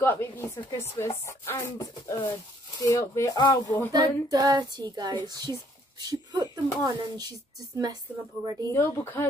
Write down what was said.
got me these for Christmas, and they are worn. They're dirty, guys. She put them on and she's just messed them up already. No, because.